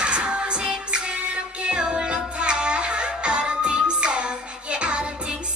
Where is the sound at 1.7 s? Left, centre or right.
Right.